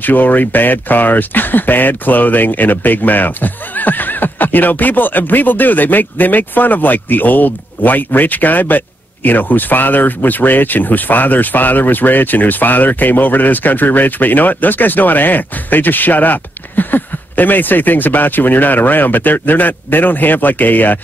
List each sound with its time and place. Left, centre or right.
0.0 s speech: left